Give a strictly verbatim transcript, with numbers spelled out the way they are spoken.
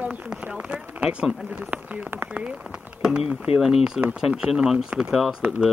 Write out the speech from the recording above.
Found some shelter Excellent. under this beautiful tree. Can you feel any sort of tension amongst the cast that the